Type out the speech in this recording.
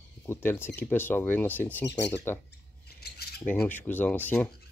O cutelo desse aqui, pessoal, veio na 150, tá? Bem rústicozão assim, ó.